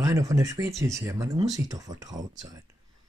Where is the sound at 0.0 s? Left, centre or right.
Centre.